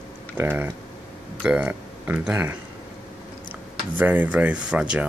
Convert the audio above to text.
There, there, and there. Very, very fragile.